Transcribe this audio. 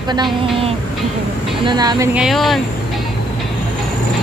Pa ng ano namin ngayon.